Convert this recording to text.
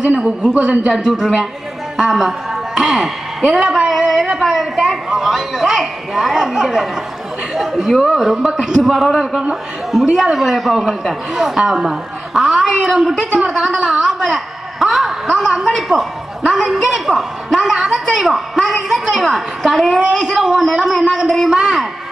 Glucose அடிச்சு விட்டுருவேன். ஆமா, எதுலப்பா விட்டேன்? ஐயோ, ரொம்ப கட்டுப்பாடோட இருக்கணும், முடியாது போலப்பா உங்கள்கிட்ட. ஆமா, 1000 குட்டிச்சவர் தாண்டலாம் ஆம்பளை. நாங்க அங்க நிப்போம், நாங்க இங்க நிப்போம், நாங்க அதை செய்வோம், நாங்க இதை செய்வோம். கடைசியில உன் நிலைமை என்னாகும் தெரியுமா?